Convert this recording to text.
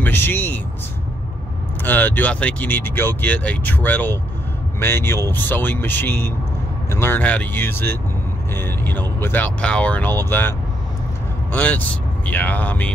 Machines. Do I think you need to go get a treadle manual sewing machine and learn how to use it and you know, without power and all of that? Well, yeah, I mean,